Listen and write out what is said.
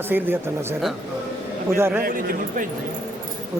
ಸೇರ್ದಿಗತ್ತಲ್ಲ sir ಉದಾರ.